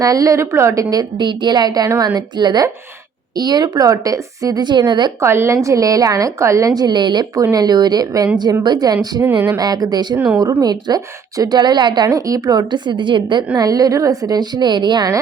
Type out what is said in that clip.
നല്ലൊരു പ്ലോട്ടിന്റെ ഡീറ്റെയിൽ ആയിട്ടാണ് വന്നിട്ടുള്ളത്. ഈ ഒരു പ്ലോട്ട് സ്ഥിതി ചെയ്യുന്നത് കൊല്ലം ജില്ലയിലാണ്. കൊല്ലം ജില്ലയിലെ പുനലൂർ വെഞ്ചമ്പ് ജംഗ്ഷനിൽ നിന്നും ഏകദേശം 100 മീറ്റർ ചുറ്റളവിലായിട്ടാണ് ഈ പ്ലോട്ട് സ്ഥിതി ചെയ്യുന്നത്. നല്ലൊരു റെസിഡൻഷ്യൽ ഏരിയ ആണ്.